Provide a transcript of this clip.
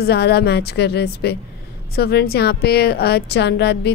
ज़्यादा मैच कर रहे हैं इस पर। सो फ्रेंड्स, यहाँ पे चांद रात भी।